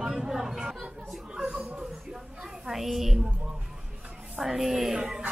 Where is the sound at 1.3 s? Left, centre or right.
Right.